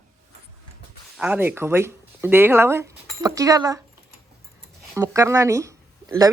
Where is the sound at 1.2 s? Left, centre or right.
Centre.